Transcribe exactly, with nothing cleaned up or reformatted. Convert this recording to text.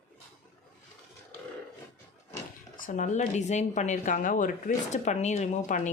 So நல்லா design பண்ணியிருக்காங்க. ஒரு ட்விஸ்ட் பண்ணி ரிமூவ் பண்ணி.